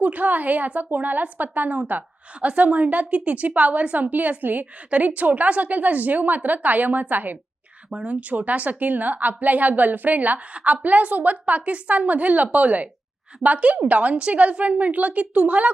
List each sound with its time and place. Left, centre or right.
0.0 s a woman's voice: right
7.9 s a woman's voice: right